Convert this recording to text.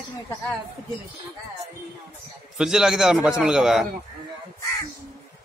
ஃப்ரிட்ஜில் ஆக்குது நம்ம பச்சை மிளகாவை.